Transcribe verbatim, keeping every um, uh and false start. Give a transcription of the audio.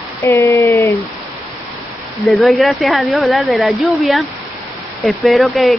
Eh, le doy gracias a Dios, ¿verdad?, de la lluvia. Espero que,